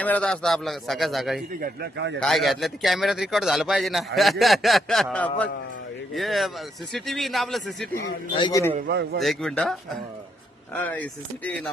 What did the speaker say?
कॅमेरात असतो आपला सकाळ सकाळी. किती घेतल्या, काय? काय घेतलं ते कॅमेऱ्यात रेकॉर्ड झालं पाहिजे ना. बघ, हे सीसीटीव्ही ना आपलं सीसीटीव्ही आहे की नाही? एक मिनिट, सीसीटीव्ही ना.